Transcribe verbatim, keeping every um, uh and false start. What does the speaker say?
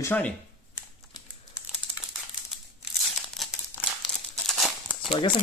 Shiny. So I guess I